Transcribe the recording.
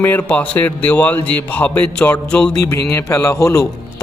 পাশের দেওয়াল যেভাবে চটজলদি ভেঙে ফেলা হলো,